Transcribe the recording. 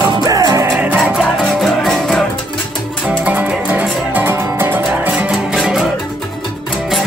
Man, I got a dirty shirt.